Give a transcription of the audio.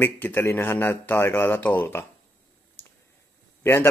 Mikkitelinehän näyttää aika lailla tolta. Pientä.